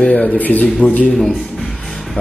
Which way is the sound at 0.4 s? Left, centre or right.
Left.